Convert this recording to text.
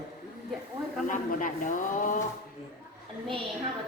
โอ้ย ก็ลำบ่ได้ดอก อันแม่เฮาก็